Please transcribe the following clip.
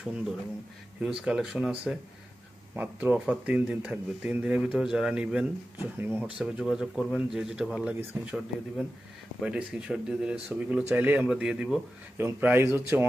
সুন্দর এবং huge collection আছে। মাত্র অফার 3 দিন থাকবে। 3 দিনের ভিতরে যারা নেবেন ইমো হোয়াটসঅ্যাপে যোগাযোগ করবেন, যে যেটা ভালো লাগে স্ক্রিনশট দিয়ে দিবেন, বা এটা স্ক্রিনশট দিয়ে দিলে ছবিগুলো চাইলেই আমরা দিয়ে দিব। এবং প্রাইস হচ্ছে।